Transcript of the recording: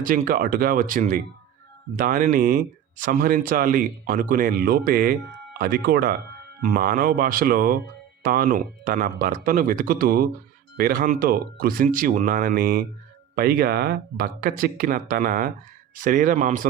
జింక అటుగా వచ్చింది. దానిని సంహరించాలి అనుకునే లోపే అది కూడా మానవ భాషలో తాను తన భర్తను వెతుకుతూ విరహంతో కృశించి ఉన్నానని, పైగా బక్క చిక్కిన తన శరీర మాంసం.